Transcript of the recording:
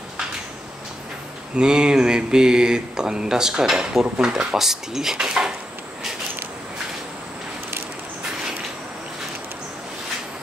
Ni maybe tandas kah dapur pun tak pasti.